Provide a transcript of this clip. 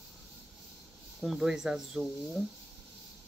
Com 2 azul.